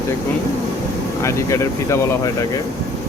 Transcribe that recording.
দেখুন, আইডি কার্ডের ফিতা বলা হয় এটাকে।